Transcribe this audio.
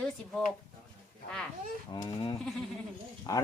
16 ค่ะ อ๋อ